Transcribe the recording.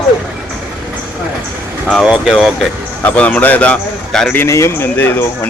ആ, okay okay. അപ്പോൾ നമ്മുടെ ഇതാ കരടിനെയും എന്ത് ചെയ്തു?